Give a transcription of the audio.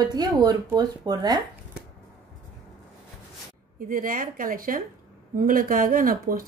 ஒரு போஸ்ட் போடுறேன். இது ரேர் கலெக்ஷன், உங்களுக்காக நான் போஸ்ட்.